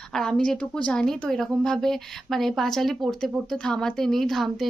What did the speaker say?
আর আমি যেটুকু জানি তো এরকমভাবে মানে পাঁচালি পড়তে পড়তে থামাতে নেই, থামতে।